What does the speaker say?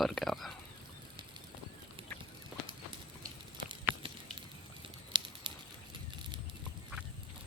Kawan.